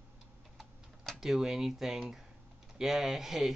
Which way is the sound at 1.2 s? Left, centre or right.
Centre.